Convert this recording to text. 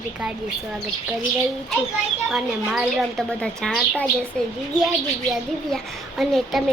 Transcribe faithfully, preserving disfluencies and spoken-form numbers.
હાર્દિક સ્વાગત કરી રહી છું. અને મારું નામ તો બધા જાણતા જ હશે, દિવ્યા, દિવ્યા, દિવ્યા. અને તમે.